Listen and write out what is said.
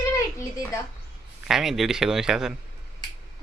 भेटली तिथं? काय माहिती, 150-200 असेल.